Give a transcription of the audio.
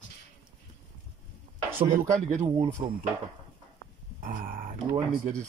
So you can't get wool from Dorper. You only get it.